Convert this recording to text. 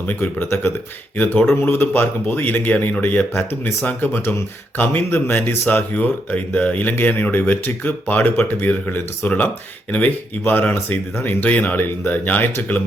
குறிப்பிடத்தக்கது. இந்த தொடர் முழுவதும் பார்க்கும்போது இலங்கை அணியினுடைய பத்தும் நிசாங்க மற்றும் கமிந்து மெண்டிஸ் ஆகியோர் இந்த இலங்கை அணியினுடைய வெற்றிக்கு பாடுபட்ட வீரர்கள் என்று சொல்லலாம். எனவே இவ்வாறான செய்தி தான் இன்றைய நாளில் இந்த ஞாயிற்றுக்கிழமை.